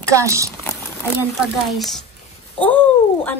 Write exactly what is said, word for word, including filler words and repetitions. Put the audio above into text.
Gosh. Ayan pa, guys. Oh!